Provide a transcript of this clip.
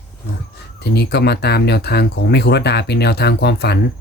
เนาะทีนี้ก็มาตามแนวทางของแม่ครูรดาเป็นแนวทางความฝัน